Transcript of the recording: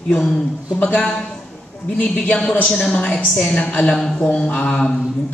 Yung, kumbaga, binibigyan ko na siya ng mga eksenang alam kong yung